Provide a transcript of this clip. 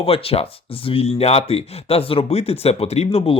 Час звільняти, та зробити це потрібно було.